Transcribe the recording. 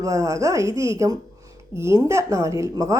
ஐதீகம். இந்த நாளில் மகா.